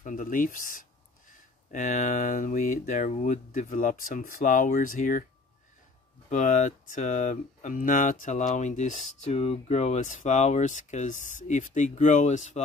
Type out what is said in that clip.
From the leaves, and there would develop some flowers here, but I'm not allowing this to grow as flowers, because if they grow as